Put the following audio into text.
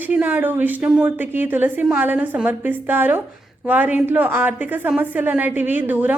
నాడు విష్ణుమూర్తికి తులసి మాలను సమర్పిస్తారో వారింట్లో ఆర్థిక సమస్యలు అనేటివి దూరం.